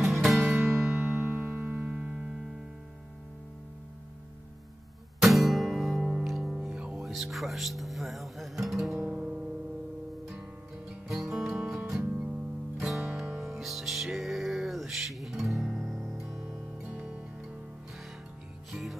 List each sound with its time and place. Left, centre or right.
0.0 s music: centre
0.9 s music: right; by 2.4 s centre
5.2 s music: centre
6.8 s music: centre
7.1 s speech: centre
9.1 s music: centre
10.9 s music: centre
12.1 s music: centre
12.8 s music: centre
16.2 s music: centre
16.8 s music: centre
18.7 s music: centre